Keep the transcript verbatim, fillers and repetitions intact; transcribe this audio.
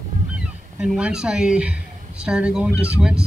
And once I started going to Switz,